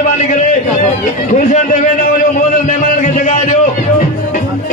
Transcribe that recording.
مهرباني ڪري ڪرسين تي ويندا وڃو، معزز مهمانن کي جڳهه ڏيو.